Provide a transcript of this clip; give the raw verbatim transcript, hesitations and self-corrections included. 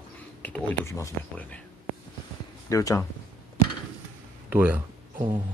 ちょっと置いときますね、これね。レオちゃん、どうや？お。